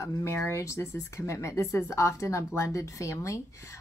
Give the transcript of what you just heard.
marriage. This is commitment. This is often a blended family.